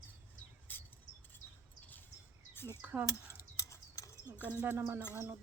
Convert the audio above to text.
Mukhang maganda naman ang ano.